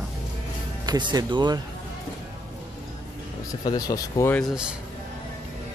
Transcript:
Aquecedor pra você fazer suas coisas.